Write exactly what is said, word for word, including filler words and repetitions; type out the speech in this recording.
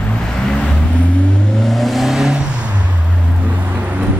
(no speech)